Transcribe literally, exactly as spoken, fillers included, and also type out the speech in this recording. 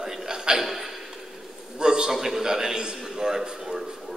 I, I wrote something without any regard for, for.